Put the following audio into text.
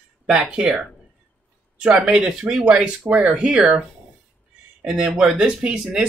back here. So I made a three-way square here, and then where this piece and this